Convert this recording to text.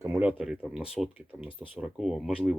Акумуляторі там на сотки, там на 140, можливо.